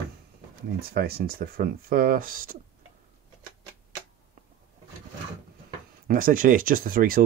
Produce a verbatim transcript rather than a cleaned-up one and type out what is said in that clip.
The interface into the front first. And that's literally it, it's just the three.